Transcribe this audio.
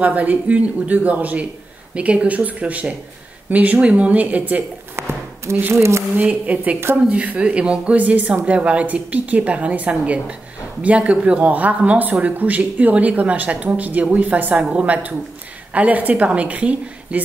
Avaler une ou deux gorgées, mais quelque chose clochait. Mes joues et mon nez étaient comme du feu et mon gosier semblait avoir été piqué par un essaim de guêpes. Bien que pleurant rarement sur le coup, j'ai hurlé comme un chaton qui dérouille face à un gros matou. Alertés par mes cris, les